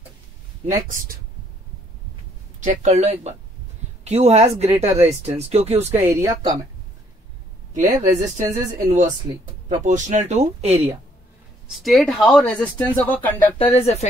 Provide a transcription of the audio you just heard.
Next check कर लो एक बार, Q has greater resistance क्योंकि उसका area कम है। Clear? Resistance is inversely proportional to area. State how resistance of a conductor is affected.